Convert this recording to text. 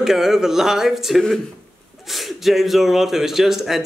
Go over live to James Ormrod, who has just